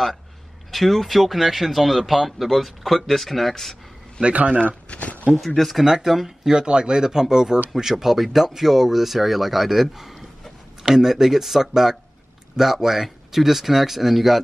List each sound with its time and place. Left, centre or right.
0.7 s speech: centre
4.2 s a man's voice: right
4.8 s a sound: left
5.6 s speech: centre
5.9 s speech: centre